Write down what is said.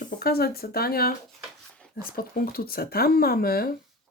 Pokazać zadania z podpunktu C. Tam mamy.